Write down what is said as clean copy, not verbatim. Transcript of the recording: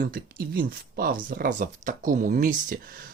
Гвинтик, і він впав, зараза, в такому місці.